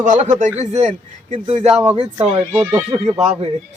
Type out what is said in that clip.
ভালো কথাই কইছেন, কিন্তু ওই যে আমাকে ইচ্ছা হয় বহুত দর্শকে ভাবে।